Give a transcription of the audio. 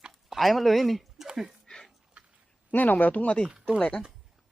ตายหมดเลยนี่ นี่น้องไปเอาถุงมาที ถุงเล็กกัน